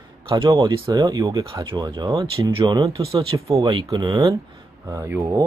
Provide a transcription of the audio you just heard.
가주어가 어디 있어요? 요게 가주어죠. 진주어는 to search for가 이끄는 요.